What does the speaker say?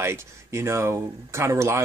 Like, you know, kind of rely